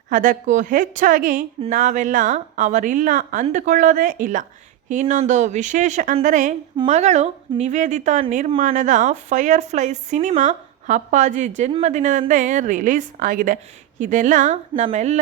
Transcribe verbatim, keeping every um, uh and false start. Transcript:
ಅದಕ್ಕೂ ಹೆಚ್ಚಾಗಿ ನಾವೆಲ್ಲ ಅವರಿಲ್ಲ ಅಂದುಕೊಳ್ಳೋದೇ ಇಲ್ಲ. ಇನ್ನೊಂದು ವಿಶೇಷ ಅಂದರೆ ಮಗಳು ನಿವೇದಿತಾ ನಿರ್ಮಾಣದ ಫೈರ್ಫ್ಲೈ ಸಿನಿಮಾ ಅಪ್ಪಾಜಿ ಜನ್ಮದಿನದಂದೇ ರಿಲೀಸ್ ಆಗಿದೆ. ಇದೆಲ್ಲ ನಮ್ಮೆಲ್ಲ.